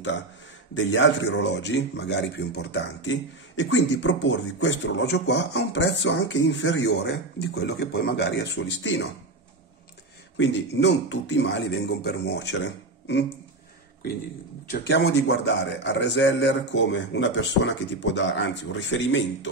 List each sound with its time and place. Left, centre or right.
0.7 s speech: left
10.3 s speech: left
14.7 s speech: left